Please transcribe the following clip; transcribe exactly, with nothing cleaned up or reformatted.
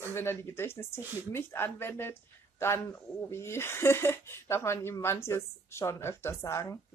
Und wenn er die Gedächtnistechnik nicht anwendet, dann, oh weh, darf man ihm manches schon öfter sagen.